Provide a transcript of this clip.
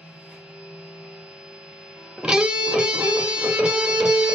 (no speech)